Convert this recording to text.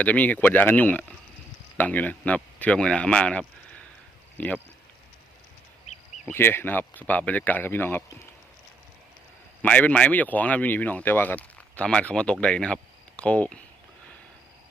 จะมีแค่ขวดยากันยุงอะ ตั้งอยู่นะครับเทือมือหนามานะครับ นี่ครับ โอเคนะครับ สภาพบรรยากาศครับพี่น้องครับ หมายเป็นหมายไม่เจ้าของนะครับอยู่นี่พี่น้องแต่ว่าก็สามารถเข้ามาตกได้นะครับเขา